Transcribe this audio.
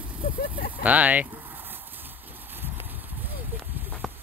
Bye.